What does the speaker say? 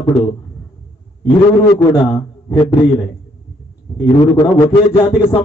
అప్పుడు ఇరువురు కూడా హెబ్రీయులే, ఇరువురు కూడా ఒకే జాతికి.